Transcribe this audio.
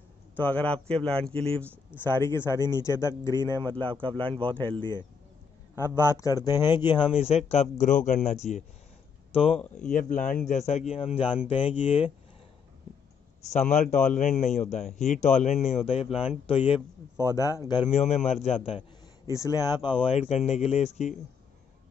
तो अगर आपके प्लांट की लीव्स सारी की सारी नीचे तक ग्रीन है, मतलब आपका प्लांट बहुत हेल्दी है। अब बात करते हैं कि हम इसे कब ग्रो करना चाहिए। तो ये प्लांट जैसा कि हम जानते हैं कि ये समर टॉलरेंट नहीं होता है, हीट टॉलरेंट नहीं होता ये प्लांट, तो ये पौधा गर्मियों में मर जाता है। इसलिए आप अवॉइड करने के लिए इसकी।